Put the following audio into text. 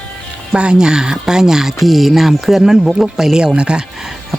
ป่าหญ้าที่น้ำเขื่อนมันบกลงไปแล้วนะคะ